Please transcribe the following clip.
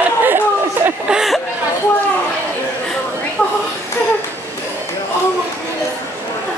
Oh my goodness.